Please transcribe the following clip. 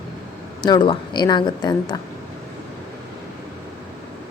ನೋಡುವ ಏನಾಗುತ್ತೆ ಅಂತ.